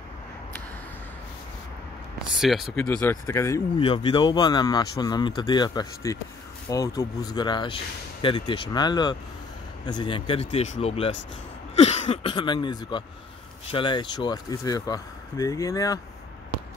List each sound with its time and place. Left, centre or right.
2.3 s speech: centre